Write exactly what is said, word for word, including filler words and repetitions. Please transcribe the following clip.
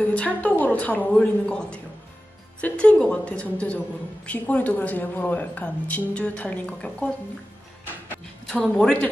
되게 찰떡으로 잘 어울리는 것 같아요. 세트인 것 같아요, 전체적으로. 귀걸이도 그래서 일부러 약간 진주 달린 거 꼈거든요. 저는 머리띠